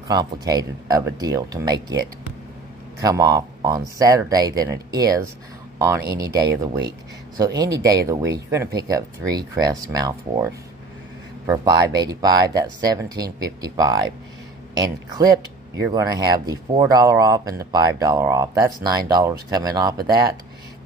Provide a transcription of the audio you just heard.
Complicated of a deal to make it come off on Saturday than it is on any day of the week. So any day of the week, you're going to pick up 3 Crest mouthwash for $5.85. That's $17.55. And Clippd, you're going to have the $4 off and the $5 off. That's $9 coming off of that.